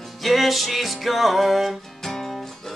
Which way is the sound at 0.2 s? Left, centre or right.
Centre.